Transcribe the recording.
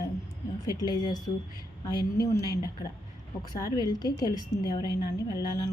Fertilisers అవన్నీ ఉన్నాయండి అక్కడ. ఒకసారి వెళ్తే తెలుస్తుంది ఎవరైనా వెళ్ళాలని.